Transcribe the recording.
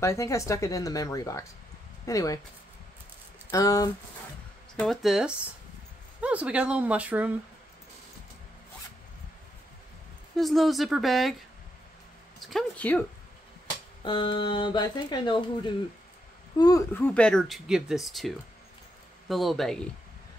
But I think I stuck it in the memory box. Anyway. Let's go with this. Oh, so we got a little mushroom. This little zipper bag. It's kind of cute. But I think I know who better to give this to. The little baggie.